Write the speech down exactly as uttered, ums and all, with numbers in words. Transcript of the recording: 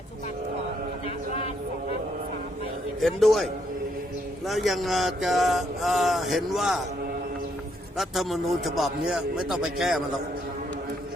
ปัจจุบันของคณะราษฎรสองห้าหกสามไหม เห็นด้วย แล้วยังจะเอ่อเห็นว่า รัฐธรรมนูญฉบับนี้ไม่ต้องไปแก้มันหรอก